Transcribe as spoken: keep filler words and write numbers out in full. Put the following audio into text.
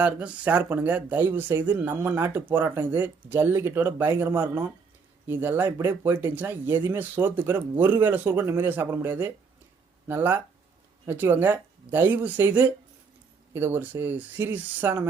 எல்லாருக்கும் ஷேர் பண்ணுங்கள். தயவு செய்து நம்ம நாட்டு போராட்டம் இது. ஜல்லிக்கட்டோட பயங்கரமாக இருக்கணும். இதெல்லாம் இப்படியே போயிட்டு இருந்துச்சுன்னா எதுவுமே சோத்துக்கிற ஒரு வேளை சோறு கூட நிம்மதியாக சாப்பிட முடியாது. நல்லா வச்சுக்கோங்க. தயவு செய்து இதை ஒரு சீரியஸான.